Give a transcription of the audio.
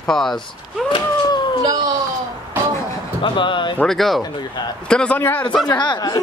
Pause. No. Oh. Bye-bye. Where'd it go? Kendall, your hat. Kendall's on your hat. It's on your hat.